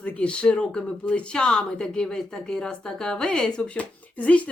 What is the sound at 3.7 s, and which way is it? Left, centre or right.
Speech, left.